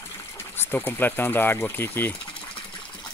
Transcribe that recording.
Estou completando a água aqui que